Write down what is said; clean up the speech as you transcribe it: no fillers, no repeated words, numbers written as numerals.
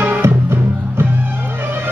(no speech)